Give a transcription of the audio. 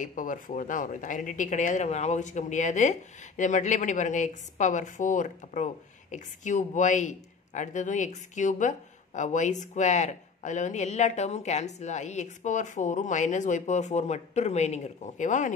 Y power 4 தான் வரும். இது ஐடென்டிட்டி கிடையாது, நம்ம ஞாபகம் வச்சுக்க முடியாது. இதை மல்டிப்ளை பண்ணி பாருங்கள். X power 4, அப்புறம் X cube Y, அடுத்ததும் X cube Y square. அதில் வந்து எல்லா டேர்மும் கேன்சல் ஆகி X power 4-உம் minus Y power 4 மட்டும் ரிமைனிங் இருக்கும். ஓகேவா?